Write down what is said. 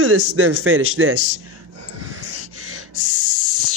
This, then finish this.